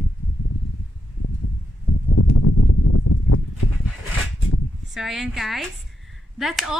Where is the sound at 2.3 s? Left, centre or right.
Left.